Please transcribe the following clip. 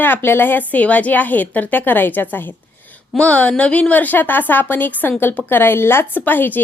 आपल्याला ह्या सेवा जी आहेत तर त्या करायच्याच आहेत. मग नवीन वर्षात असा आपण एक संकल्प करायलाच पाहिजे.